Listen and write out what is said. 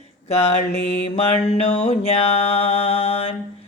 കളിമണ്ണു ഞാൻ.